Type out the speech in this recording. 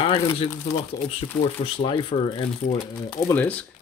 Jaren zitten te wachten op support voor Slifer en voor Obelisk.